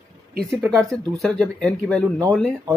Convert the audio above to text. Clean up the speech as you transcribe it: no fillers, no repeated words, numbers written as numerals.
इसी प्रकार से दूसरा जब n की वैल्यू 9 लें और